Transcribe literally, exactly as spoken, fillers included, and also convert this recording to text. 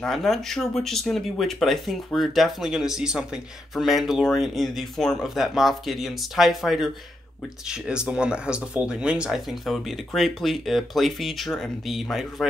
Now, I'm not sure which is going to be which, but I think we're definitely going to see something from Mandalorian in the form of that Moff Gideon's TIE Fighter, which is the one that has the folding wings. I think that would be a great play, uh, play feature, and the Microfighter.